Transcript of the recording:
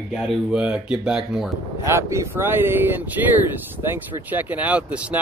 We got to give back more. Happy Friday and cheers. Thanks for checking out the